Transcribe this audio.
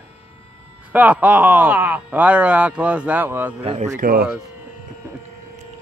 Oh, I don't know how close that was, but it was pretty close.